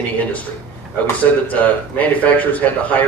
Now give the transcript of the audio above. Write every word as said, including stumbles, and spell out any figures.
Any industry. Uh, we said that uh, manufacturers had to hire